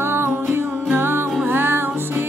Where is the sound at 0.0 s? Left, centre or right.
Right.